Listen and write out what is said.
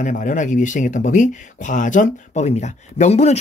마련하기 위해 시행했던 법이 과전법입니다. 명분은